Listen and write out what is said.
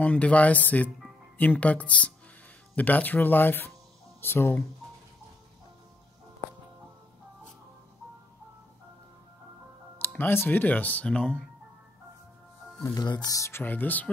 On device, it impacts the battery life. So nice videos, you know. Maybe let's try this way.